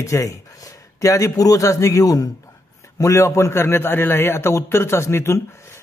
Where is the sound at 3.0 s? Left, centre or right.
Left.